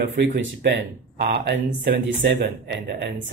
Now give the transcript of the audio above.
Frequency band are N77 and N.